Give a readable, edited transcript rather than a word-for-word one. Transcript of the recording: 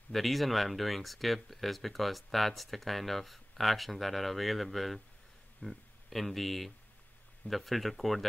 The reason why I'm doing skip is because that's the kind of actions that are available in the filter code.